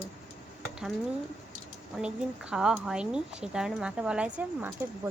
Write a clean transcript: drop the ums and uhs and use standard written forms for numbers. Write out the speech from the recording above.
ঠাম্মি অনেকদিন খাওয়া হয়নি, সেই কারণে মাকে বলা হয়েছে, মাকে।